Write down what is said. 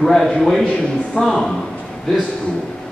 Graduation from this school.